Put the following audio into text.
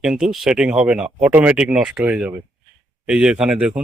কিন্তু সেটিং হবে না, অটোমেটিক নষ্ট হয়ে যাবে। এই যে এখানে দেখুন।